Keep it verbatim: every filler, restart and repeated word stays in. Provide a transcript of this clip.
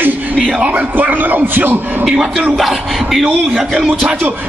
Y llevaba el cuerno de la unción, iba a aquel lugar y lo unge a aquel muchacho.